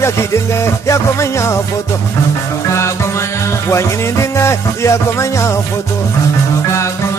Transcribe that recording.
Ya k'i denkɛ ya kɔmɛ ɲa foto. Wa ɲini denkɛ ya kɔmɛ ɲa foto.